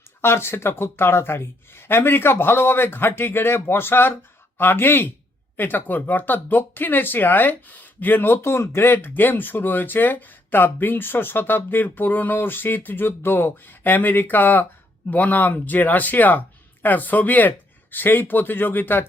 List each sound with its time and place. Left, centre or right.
0.2 s speech: left